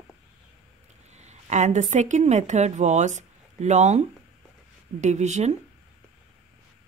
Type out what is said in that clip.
And the second method was long division.